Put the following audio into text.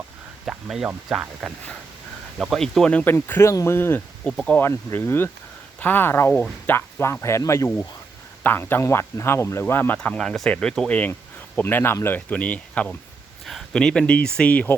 จะไม่ยอมจ่ายกัน แล้วก็อีกตัวหนึ่งเป็นเครื่องมืออุปกรณ์หรือถ้าเราจะวางแผนมาอยู่ ต่างจังหวัดนะครับผมหรือว่ามาทำงานเกษตรด้วยตัวเอง ผมแนะนำเลยตัวนี้ครับผม ตัวนี้เป็น DC